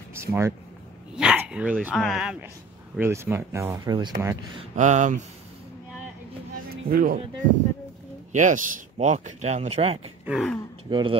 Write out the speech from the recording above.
Smart. Yeah. That's really smart. Really smart, Noah. Really smart. Do you have anything better to do? Yes, walk down the track to go to the